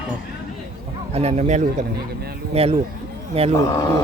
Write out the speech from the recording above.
อันนั้นนะแม่ลูกกันนะแม่ลูกแม่ลูกลูก